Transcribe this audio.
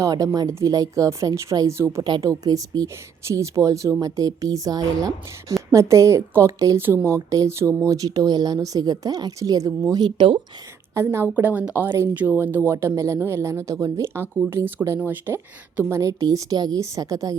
Order ಮಾಡಿದ್ವಿ, like French fries, potato crispy, cheese balls ಮತ್ತು pizza ಎಲ್ಲ, ಮತ್ತು ಕಾಕ್ಟೇಲ್ಸು, ಮಾಕ್ಟೇಲ್ಸು, ಮೋಜಿಟೋ ಎಲ್ಲನೂ ಸಿಗುತ್ತೆ. ಆ್ಯಕ್ಚುಲಿ ಅದು ಮೋಹಿಟೋ. ಅದು ನಾವು ಕೂಡ ಒಂದು ಆರೆಂಜು, ಒಂದು ವಾಟರ್ ಮೆಲನು ಎಲ್ಲನೂ ತೊಗೊಂಡ್ವಿ. ಆ ಕೂಲ್ ಡ್ರಿಂಕ್ಸ್ ಕೂಡ ಅಷ್ಟೇ ತುಂಬಾ ಟೇಸ್ಟಿಯಾಗಿ ಸಖತ್ತಾಗಿ.